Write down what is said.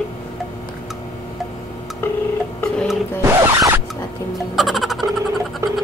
So, ayan guys, si Ate Mila.